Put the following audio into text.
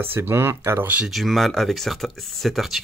C'est bon. Alors j'ai du mal avec cet article.